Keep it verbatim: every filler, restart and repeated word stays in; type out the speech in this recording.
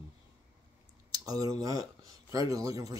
Other than that, kind of looking for.